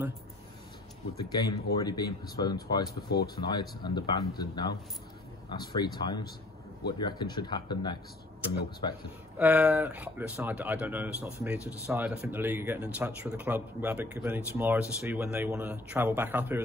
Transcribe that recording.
With the game already being postponed twice before tonight and abandoned now, that's 3 times. What do you reckon should happen next from your perspective? Listen, I don't know. It's not for me to decide. I think the league are getting in touch with the club, Abbot Kinney, tomorrow to see when they want to travel back up here.